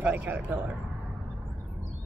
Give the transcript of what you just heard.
Caterpillar.